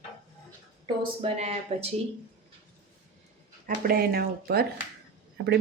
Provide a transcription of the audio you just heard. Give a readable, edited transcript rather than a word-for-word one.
toast બનાવ્યા પછી આપણે એના ઉપર આપણે